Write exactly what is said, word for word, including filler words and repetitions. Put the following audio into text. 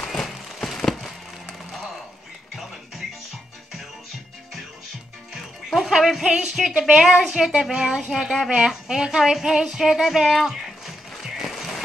Ah, we come in peace. Shoot to kill, shoot to kill, shoot to kill. We come in peace, shoot the bell, shoot the bell, shoot the bell. We come in peace, shoot the bell.